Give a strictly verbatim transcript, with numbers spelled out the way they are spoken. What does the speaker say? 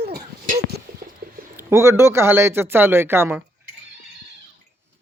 उगं डोकं हलायचं चालू आहे काम.